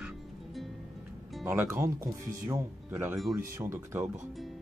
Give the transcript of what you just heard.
Dans la grande confusion de la Révolution d'octobre,